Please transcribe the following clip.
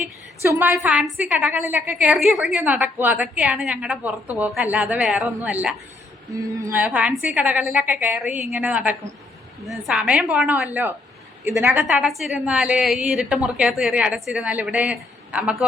ചുമ്മാ ഫാൻസി കടകളിലൊക്കെ കയറി ഇറങ്ങി നടക്കും. അതൊക്കെയാണ് ഞങ്ങളുടെ പുറത്ത് പോക്ക്, അല്ലാതെ വേറൊന്നുമല്ല. ഫാൻസി കടകളിലൊക്കെ കയറി ഇങ്ങനെ നടക്കും. സമയം പോകണമല്ലോ. ഇതിനകത്ത് അടച്ചിരുന്നാൽ, ഈ ഇരുട്ട് മുറിക്കകത്ത് കയറി അടച്ചിരുന്നാൽ ഇവിടെ നമുക്ക്.